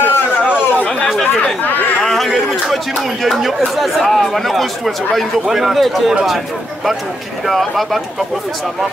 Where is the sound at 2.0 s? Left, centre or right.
Centre.